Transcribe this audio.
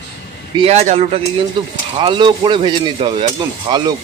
পেঁয়াজ আলুটাকে কিন্তু ভালো করে ভেজে নিতে হবে, একদম ভালো।